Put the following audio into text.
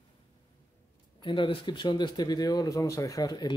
En la descripción de este video les vamos a dejar el